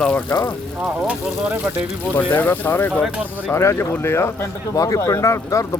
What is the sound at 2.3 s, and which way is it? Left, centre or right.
Speech, left.